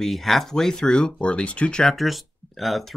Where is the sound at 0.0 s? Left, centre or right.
Centre; by 1.8 s left.